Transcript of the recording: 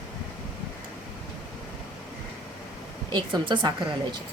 1 चमचा साखर घालायची.